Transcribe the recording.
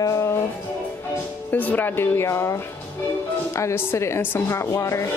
This is what I do, y'all. I just sit it in some hot water.